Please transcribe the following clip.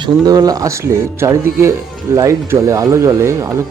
সন্ধ্যেবেলা আসলে চারিদিকে লাইট জ্বলে, আলো জ্বলে, আলো।